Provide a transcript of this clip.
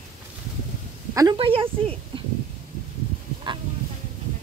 Ano ba yan si...